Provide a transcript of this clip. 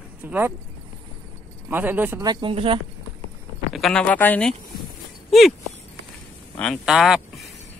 Strike. Mas Edo strike pemirsa. Ikan apakah ini? Wih. Mantap.